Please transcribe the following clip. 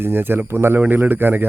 കഴിഞ്ഞാൽ ചിലപ്പോൾ നല്ല വണ്ടികൾ എടുക്കാനൊക്കെ.